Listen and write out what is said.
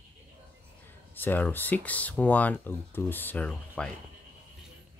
061 ug 205.